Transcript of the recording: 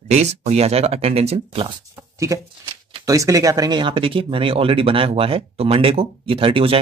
Days और ये आ जाएगा attendance in class. ठीक है, तो इसके लिए क्या करेंगे, यहाँ पे देखिए मैंने ऑलरेडी बनाया हुआ है, तो मंडे को ये 30 हो जाएगा।